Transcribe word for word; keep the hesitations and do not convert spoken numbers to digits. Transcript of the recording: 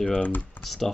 um, stuff.